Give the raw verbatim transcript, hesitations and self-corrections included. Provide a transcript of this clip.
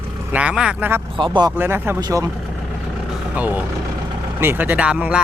หนามากนะครับ ขอบอกเลยนะท่านผู้ชม โอ้ นี่เขาจะดามข้างล่าง